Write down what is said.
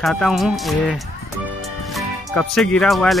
दिखाता हूँ ये कब से गिरा हुआ है।